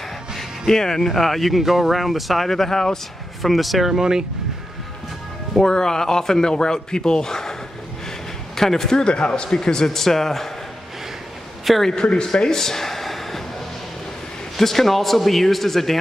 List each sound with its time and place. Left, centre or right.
0.4 s speech: centre
3.4 s speech: centre
5.6 s a man's voice: centre
8.5 s a man's voice: centre
9.0 s a man's voice: left; by 10.5 s centre
11.9 s speech: left; by 13.4 s centre
14.6 s speech: centre